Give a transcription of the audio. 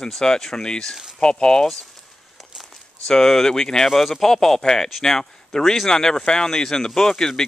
And such from these pawpaws so that we can have us a pawpaw patch. Now, the reason I never found these in the book is